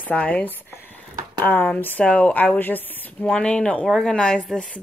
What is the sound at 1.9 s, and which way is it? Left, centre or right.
Speech, left.